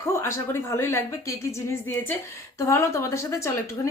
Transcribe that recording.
আশা করি ভালোই লাগবে কে কি জিনিস দিয়েছে। তো ভালো, তোমাদের সাথে চলো একটুখানি।